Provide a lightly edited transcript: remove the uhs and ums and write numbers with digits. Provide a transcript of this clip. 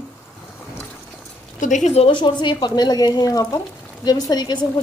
तो देखिए ज़ोरों शोर से ये पकने लगे हैं यहाँ पर। जब इस तरीके से हो